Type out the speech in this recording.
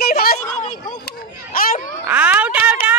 Out out.